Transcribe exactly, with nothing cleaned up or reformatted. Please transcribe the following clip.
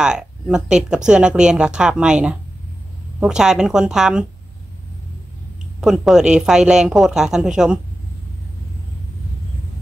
มันติดกับเสื้อนักเรียนค่ะคราบไหมนะ ลูกชายเป็นคนทำ พ่นเปิดเอไฟแรงโพดค่ะท่านผู้ชม